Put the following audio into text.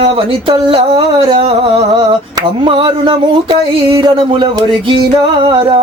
వనితల్లారా, అమ్మారుణము కైరణముల ఒరిగినారా.